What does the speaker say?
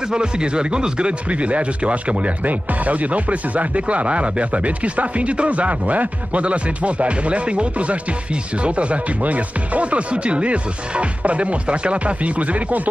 Falou o seguinte, olha, um dos grandes privilégios que eu acho que a mulher tem é o de não precisar declarar abertamente que está afim de transar, não é? Quando ela sente vontade. A mulher tem outros artifícios, outras artimanhas, outras sutilezas para demonstrar que ela está afim. Inclusive, ele contou